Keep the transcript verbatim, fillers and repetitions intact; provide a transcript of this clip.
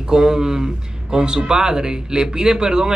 Con, con su padre, le pide perdón.